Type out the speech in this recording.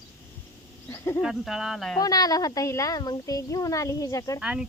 कंटाळा आलाय. फोन आला होता हिला, मग ते घेऊन आली हिच्याकडं. आणि.